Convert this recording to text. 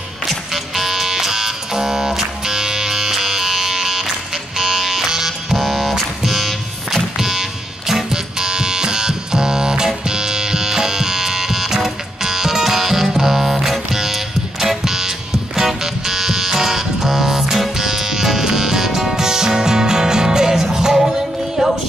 There's a hole in the ocean.